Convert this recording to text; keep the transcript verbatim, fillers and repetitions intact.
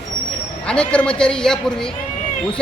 अनेक कर्मचारी यापूर्वी.